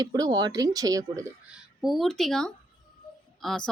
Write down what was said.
ఇప్పుడు వాటరింగ్ చేయకూడదు. పూర్తిగా.